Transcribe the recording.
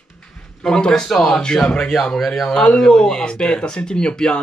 Ma con che soldi la preghiamo che arriviamo? Allora, aspetta, senti il mio piano.